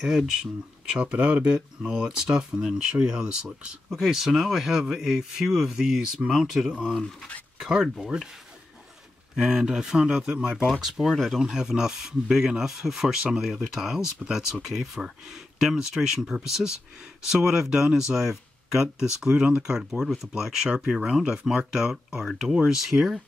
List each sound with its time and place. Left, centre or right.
1.1 s speech: centre
7.0 s speech: centre
7.5 s speech: centre
9.3 s speech: centre
10.8 s speech: centre